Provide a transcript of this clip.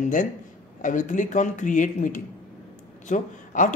And then I will click on create meeting. So after